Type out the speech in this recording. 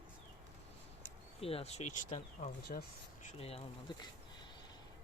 Biraz şu içten alacağız. Şurayı almadık.